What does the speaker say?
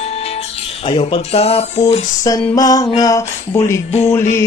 Ayaw pagtapod san mga bulig-bulig.